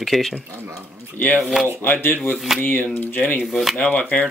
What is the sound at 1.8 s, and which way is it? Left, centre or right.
Speech, left.